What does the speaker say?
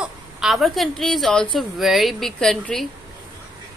Our country is also very big country.